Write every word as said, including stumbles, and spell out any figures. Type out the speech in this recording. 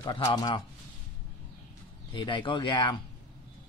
Có thơm không? Thì đây có gam.